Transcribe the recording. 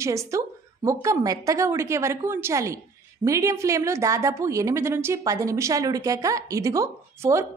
చేస్తూ ముక్క మెత్తగా ఉడికే వరకు ఉంచాలి. మీడియం ఫ్లేమ్లో దాదాపు 8 నుంచి 10 నిమిషాలు ఉడికాక ఇదిగో ఫోర్క్.